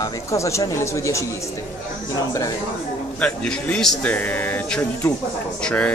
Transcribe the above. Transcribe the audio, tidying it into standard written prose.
Cosa c'è nelle sue 10 liste? In un breve. 10 liste, c'è di tutto, c'è.